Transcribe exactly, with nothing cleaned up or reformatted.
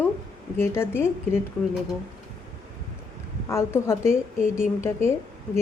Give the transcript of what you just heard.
Greater দিয়ে great করে নেব। আলতো হাতে এই ডিমটাকে।